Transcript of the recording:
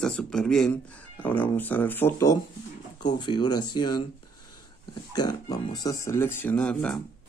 Está súper bien. Ahora vamos a ver foto, configuración. Acá vamos a seleccionarla.